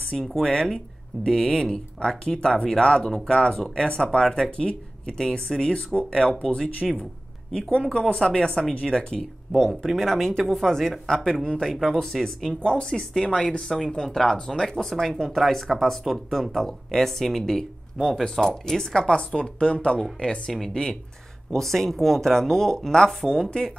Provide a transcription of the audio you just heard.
5L DN. Aqui está virado, no caso, essa parte aqui que tem esse risco é o positivo. E como que eu vou saber essa medida aqui? Bom, primeiramente eu vou fazer a pergunta aí para vocês. Em qual sistema eles são encontrados? Onde é que você vai encontrar esse capacitor tântalo SMD? Bom, pessoal, esse capacitor tântalo SMD você encontra na fonte.